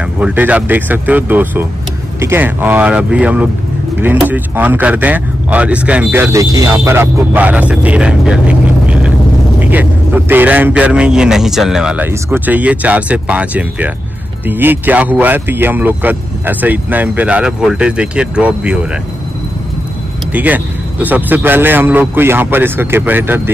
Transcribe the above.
Voltage आप देख सकते हो 200, ठीक है। और अभी हम लोग green switch on करते हैं और इसका एम्पियर देखिए, यहाँ पर आपको 12 से 13 एम्पियर देखने को मिल रहा है, ठीक है। तो 13 एम्पियर में ये नहीं चलने वाला, इसको चाहिए 4 से 5 एम्पियर। तो ये क्या हुआ है, तो ये हम लोग का ऐसा इतना एम्पियर आ रहा है, वोल्टेज देखिए ड्रॉप भी हो रहा है, ठीक है। तो सबसे पहले हम लोग को यहाँ पर इसका कैपेसिटर।